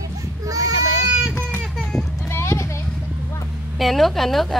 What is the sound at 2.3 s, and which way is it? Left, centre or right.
Clip-clop, left.